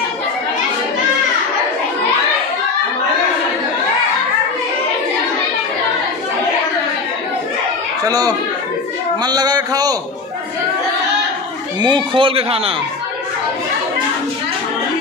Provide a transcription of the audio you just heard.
चलो मन लगा के खाओ, मुंह खोल के खाना।